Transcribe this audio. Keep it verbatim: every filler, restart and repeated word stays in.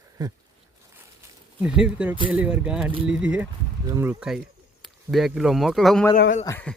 મિત્રો, પહેલી વાર ગાડી લીધી છે. જમરૂખ ખાઈ બે કિલો મોકલાવ મારા વેલા.